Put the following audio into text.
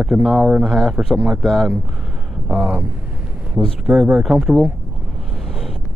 Like an hour and a half or something like that, and was very, very comfortable.